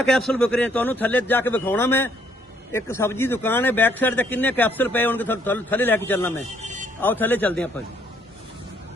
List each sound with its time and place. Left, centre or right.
0.1 s speech: centre
6.6 s music: right
7.0 s speech: centre